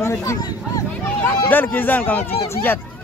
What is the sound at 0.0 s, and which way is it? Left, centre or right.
Speech, left.